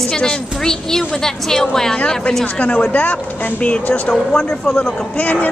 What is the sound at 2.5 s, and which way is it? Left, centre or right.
Speech, left.